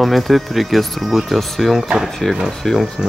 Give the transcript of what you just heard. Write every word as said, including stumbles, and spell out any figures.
Taip reikės turbūt juos sujungt, ar čia jie gal sujungt.